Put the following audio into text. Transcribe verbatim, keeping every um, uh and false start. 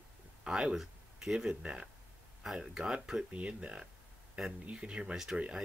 I was given that. I, God put me in that. And you can hear my story. I